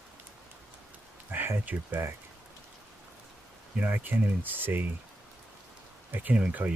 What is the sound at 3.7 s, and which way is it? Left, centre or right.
Speech, right.